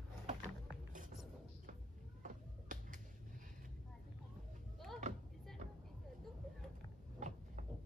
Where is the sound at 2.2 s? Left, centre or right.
Right.